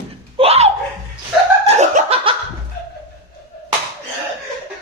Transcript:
Wow!